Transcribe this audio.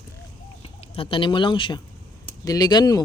Tatanim mo lang siya. Diligan mo.